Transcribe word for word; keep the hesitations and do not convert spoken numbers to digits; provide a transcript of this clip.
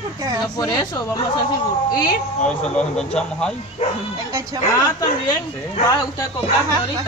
No, por eso vamos a hacer círculo. Y A ver si los enganchamos ahí. Enganchamos. Ah, también. Sí. Va usted con caja ahorita.